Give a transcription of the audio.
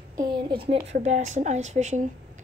And it's meant for bass and ice fishing.